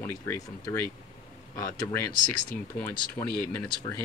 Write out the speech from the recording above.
23 from 3. Durant, 16 points, 28 minutes for him.